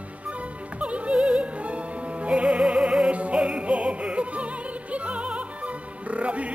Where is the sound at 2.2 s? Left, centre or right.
Right.